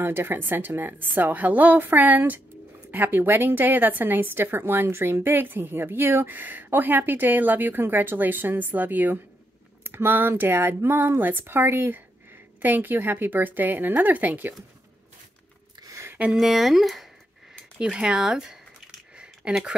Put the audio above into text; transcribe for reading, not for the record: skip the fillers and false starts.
Different sentiment. So hello, friend. Happy wedding day. That's a nice different one. Dream big, thinking of you. Oh, happy day. Love you. Congratulations. Love you. Mom, Dad, Mom, let's party. Thank you. Happy birthday. And another thank you. And then you have an acrylic.